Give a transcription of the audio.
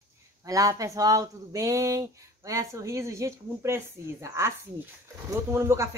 Olá, pessoal, tudo bem? Olha, sorriso, gente, que o mundo precisa. Assim, tô tomando meu café.